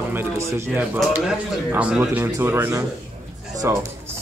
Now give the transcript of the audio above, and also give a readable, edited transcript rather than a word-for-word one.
Haven't made a decision yet, but I'm looking into it right now. So.